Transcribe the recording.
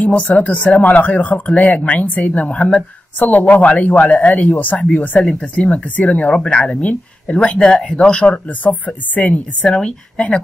والصلاة والسلام على خير خلق الله أجمعين سيدنا محمد صلى الله عليه وعلى آله وصحبه وسلم تسليما كثيرا يا رب العالمين. الوحدة 11 للصف الثاني الثانوي. إحنا.